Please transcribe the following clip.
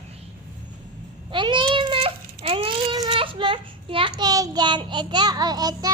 Ano yung mas malaki dyan? Ito o ito?